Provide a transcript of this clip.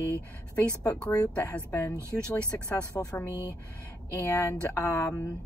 Facebook group that has been hugely successful for me. And